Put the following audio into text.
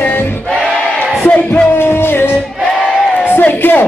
Say Ben. Say go.